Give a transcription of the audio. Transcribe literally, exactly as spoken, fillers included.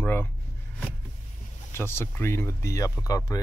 Just screen with the Apple CarPlay.